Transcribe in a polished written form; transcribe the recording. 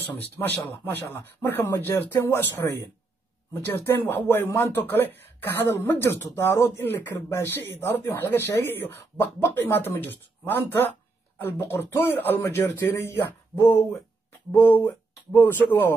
Samaysto, maasha Allah, maasha Allah. Marka Majeerteen waa isxoreeyeen. Majeerteen waxa waaye maantoo kale ka hadal ma jirto. Daarood in la karbaashay iyo Daarood in wax laga sheegay iyo baqbaqi maanta ma jirto. Maanta alboqortooy almajeerteeniya, boowe, boowe, boowe, soo dhawaa.